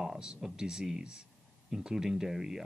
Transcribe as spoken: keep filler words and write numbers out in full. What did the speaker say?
Of disease, including diarrhea.